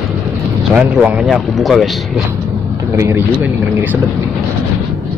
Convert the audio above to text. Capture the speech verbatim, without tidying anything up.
Soalnya ruangannya aku buka guys. Ngeri-ngeri juga nih, ngeri-ngeri sedep nih.